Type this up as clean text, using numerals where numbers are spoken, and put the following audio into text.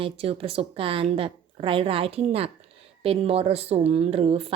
เจอประสบการณ์แบบร้ายๆที่หนัก เป็นมรสุมหรือ